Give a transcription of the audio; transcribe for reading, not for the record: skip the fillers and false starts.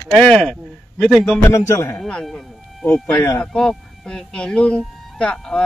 Metheng tom pen anchot he? Oh, paya. Ako kelun ta,